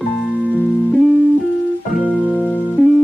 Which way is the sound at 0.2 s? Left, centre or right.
Centre.